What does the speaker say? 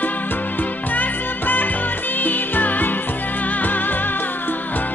Kasupaku ni maisa.